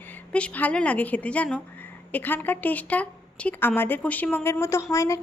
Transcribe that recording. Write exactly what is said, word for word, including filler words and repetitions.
বেশ ভালো লাগে খেতে জানো। এখানকার টেস্টটা ঠিক আমাদের পশ্চিমবঙ্গের মতো হয় না।